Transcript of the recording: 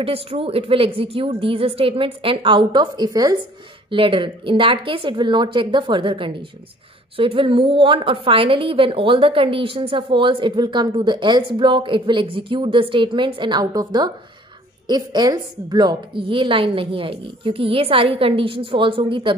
It is true, it will execute these statements and out of if else ladder. In that case, it will not check the further conditions. So it will move on, or finally when all the conditions are false, it will come to the else block. It will execute the statements and out of the if else block. ये line नहीं आएगी क्योंकि ये सारी conditions false होंगी तब।